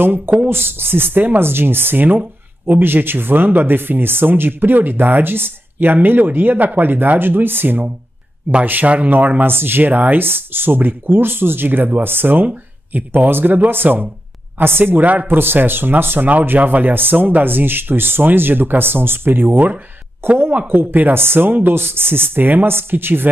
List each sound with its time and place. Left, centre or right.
0.0 s speech: right
0.5 s speech: right
8.6 s speech: right
15.2 s speech: right
16.3 s speech: right
20.2 s speech: right